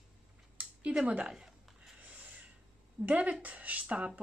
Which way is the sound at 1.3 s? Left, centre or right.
Centre.